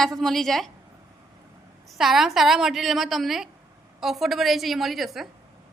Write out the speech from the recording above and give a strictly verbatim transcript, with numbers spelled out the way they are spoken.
આસપાસ મળી જાય. સારા સારા મટીરિયલમાં તમને અફોર્ડેબલ રેન્જ અહીંયા મળી જશે.